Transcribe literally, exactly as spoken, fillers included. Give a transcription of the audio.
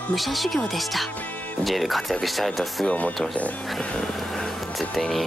武者修行でした。 J で活躍したいとすごい思ってましたね。絶対に。